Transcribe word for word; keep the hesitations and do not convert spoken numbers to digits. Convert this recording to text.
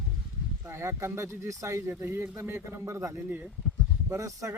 तर ह्या कंदाची जी साईज आहे, तर ही एकदम एक नंबर झालेली आहे. बरंच सगळं.